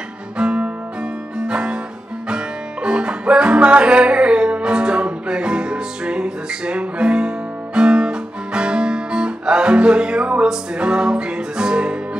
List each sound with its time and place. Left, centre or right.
0.4 s music: right